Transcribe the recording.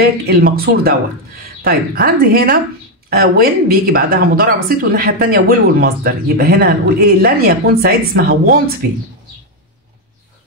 المكسور دوت. طيب عندي هنا when بيجي بعدها مضارع بسيط، والناحية الثانية will والمصدر، يبقى هنا هنقول إيه؟ لن يكون سعيد، اسمها won't be.